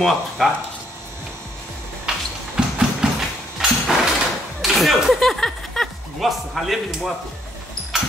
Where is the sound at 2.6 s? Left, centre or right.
Centre.